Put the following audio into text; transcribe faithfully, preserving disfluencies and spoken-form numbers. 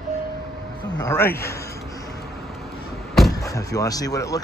All right. If you wanna see what it looks